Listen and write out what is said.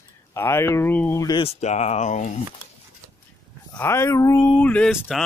I rule this town. I rule this town.